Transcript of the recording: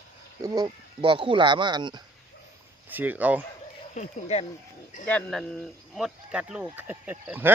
คือบ่บอกคู่หลามาอัน เสียกเอา ยันนั่นมดกัดลูก